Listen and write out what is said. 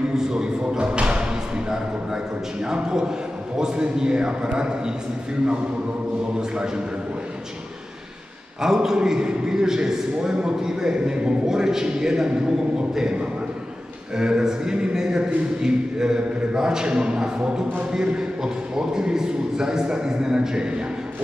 Uzeo i fotoaparat isti Darko Brajković-Njapo, a posljednji je aparat i isti film na uporabu dobio Slađan Dragojević. Autori bilježe svoje motive ne govoreći jedan drugom o temama. Razvijeni negativ i prebačeno na fotopapir otkrili su zaista iznenađenja.